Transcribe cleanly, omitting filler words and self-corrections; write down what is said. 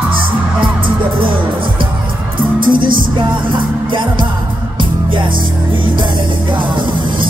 C-N to the blues, to the sky, get 'em high. Yes, we ready to go.